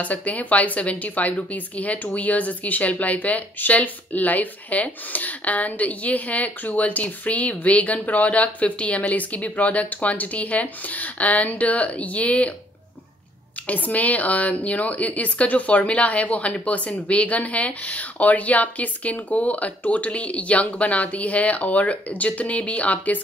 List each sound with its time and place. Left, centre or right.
0.0 s a woman's voice: left
13.7 s a woman's voice: left